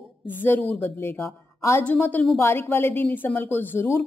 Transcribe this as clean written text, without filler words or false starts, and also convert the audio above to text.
ज़रूर बदलेगा। आज जुमातुल मुबारक वाले दिन इस अमल को ज़रूर।